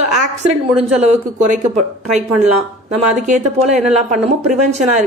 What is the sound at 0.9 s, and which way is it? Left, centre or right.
Speech, right.